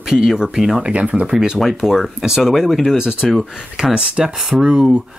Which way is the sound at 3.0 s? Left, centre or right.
Centre.